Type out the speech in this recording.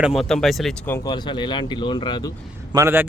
మొత్తం పైసలు ఇచ్చి కొనుక్కోవాల్సిన వాళ్ళు, ఎలాంటి లోన్ రాదు మన దగ్గర.